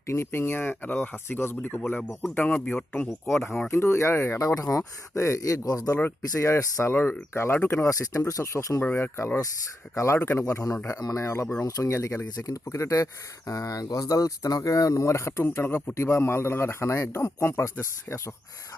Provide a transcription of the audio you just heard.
তিনিপেঙীয়া এডাল সাঁচি গছ বুলি ক'বলৈ বহুত ডাঙৰ, বৃহত্তম, ওখ, ডাঙৰ। কিন্তু ইয়াৰ এটা কথা কওঁ যে এই গছডালৰ পিছে ইয়াৰ ছালৰ কালাৰটো কেনেকুৱা, চিষ্টেমটো চাওকচোন বাৰু। ইয়াৰ কালাৰটো কেনেকুৱা ধৰণৰ, মানে অলপ ৰংচঙীয়া লেখীয়া লাগিছে। কিন্তু প্ৰকৃততে গছডাল তেনেকৈ মই দেখাতো তেনেকুৱা পুতি বা মাল তেনেকুৱা দেখা নাই, একদম কম পাৰ্চেণ্টেজ। এয়া চাওক।